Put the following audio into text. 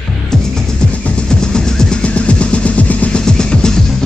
(no speech)